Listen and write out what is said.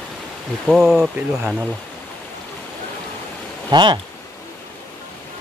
Đi po bị lu hà nó lo hả?